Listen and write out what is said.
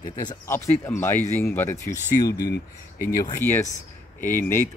Dit is absoluut amazing wat dit vir jou siel doen en jou gees en net.